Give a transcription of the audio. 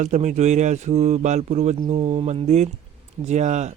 તમે જોઈ રહ્યા છો બાલપૂર્વજનું મંદિર, જ્યાં.